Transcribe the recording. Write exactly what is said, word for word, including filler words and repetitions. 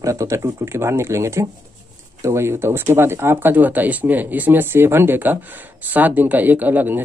परत होता है, टूट टूट के बाहर निकलेंगे, ठीक। तो वही होता है। उसके बाद आपका जो होता है इसमें इसमें सेवन डे का सात दिन का एक अलग।